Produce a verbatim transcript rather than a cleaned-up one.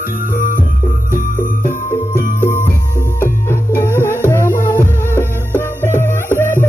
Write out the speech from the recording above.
(no speech)